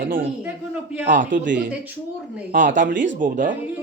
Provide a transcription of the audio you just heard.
Ну. Де коноп'яник? А, туди. Ото де чорний. А, там ліс був, да?